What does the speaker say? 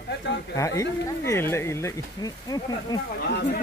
အံၤ လၢအံၤ လၢအံၤ.